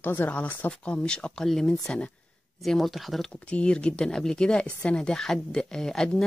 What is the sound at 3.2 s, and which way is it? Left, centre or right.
Speech, centre.